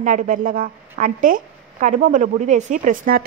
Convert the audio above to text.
అన్నాడు మెల్లగా. అంటే? కనుబొమ్మలు ముడివేసి ప్రశ్నార్థ.